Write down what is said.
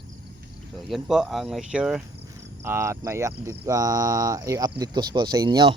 So yun po ang may share at may i-update ko po sa inyo.